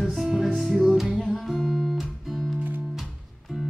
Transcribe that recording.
Спросил у меня.